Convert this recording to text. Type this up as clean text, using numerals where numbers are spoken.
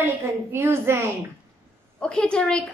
Really confusing. Okay, Derek,